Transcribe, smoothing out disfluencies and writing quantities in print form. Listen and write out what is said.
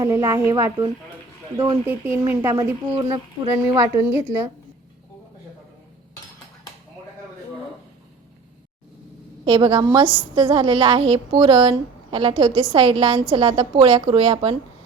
झालेलं आहे वाटून. 2 ते 3 मिनटामध्ये पूर्ण पुरण मी वाटून घेतलं. हे बघा, मस्त झालेलं आहे पुरण. याला ठेवते साईडला आणि चला आता पोळ्या करूया आपण.